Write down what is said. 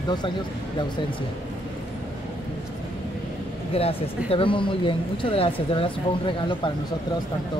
2 años de ausencia. Gracias, y te vemos muy bien. Muchas gracias, de verdad fue un regalo para nosotros, tanto.